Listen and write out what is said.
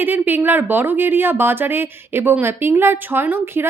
এদিন পিংলার বড়গেরিয়া বাজারে এবং পিংলার ৬ নং ক্ষীরা।